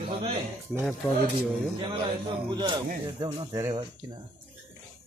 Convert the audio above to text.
नयाँ प्रविधि हो यो। देऊ न, धेरै भयो किन।